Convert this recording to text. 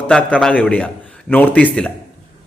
ലോക്താക് തടാകം എവിടെയാ? നോർത്ത് ഈസ്റ്റിലാണ്.